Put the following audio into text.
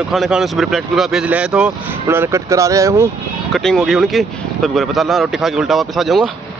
खाने खाने सुबह प्रैक्टिकल का पेज ले आया तो उन्होंने कट करा रहे हूँ, कटिंग होगी उनकी, तो अभी पता चला रोटी खा के उल्टा वापस आ जाऊँगा।